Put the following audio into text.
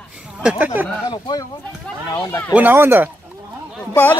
Una onda. Una onda. Vale.